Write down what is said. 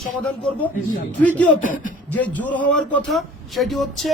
সমাধান করব। তৃতীয়ত যে জোর হওয়ার কথা সেটি হচ্ছে।